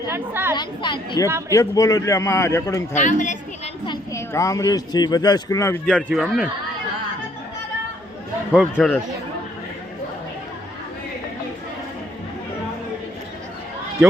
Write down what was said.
એક એક બોલો એટલે આમાં રેકોર્ડિંગ થાય. કામરેજથી બધા સ્કૂલના વિદ્યાર્થીઓ એમને. ખૂબ સરસ.